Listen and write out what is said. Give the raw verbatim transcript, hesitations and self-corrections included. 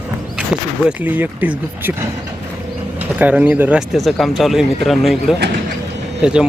कशी बसली एकटीच गुपचूप, कारण इथं रस्त्याचं काम चालू आहे मित्रांनो इकडं, त्याच्या.